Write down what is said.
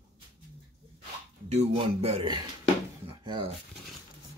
Do one better.